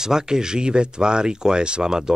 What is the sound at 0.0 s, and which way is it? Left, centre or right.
Speech, centre.